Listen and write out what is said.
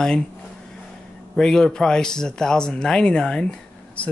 Regular price is $1,099. So